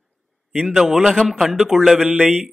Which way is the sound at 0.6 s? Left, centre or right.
Centre.